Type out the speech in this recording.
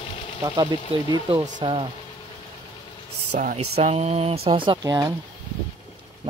Kakabit ko dito sa isang sasakyan.